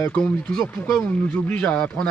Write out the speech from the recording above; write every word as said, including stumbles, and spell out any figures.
Comme on me dit toujours, pourquoi on nous oblige à apprendre